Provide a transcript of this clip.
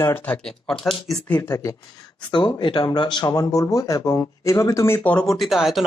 থাকে, অর্থাৎ স্থির থাকে। তো এটা আমরা সমান বলবো এবং এভাবে তুমি পরবর্তীতে আয়তন।